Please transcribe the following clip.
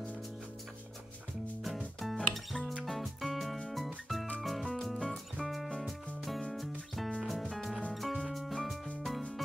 (no speech)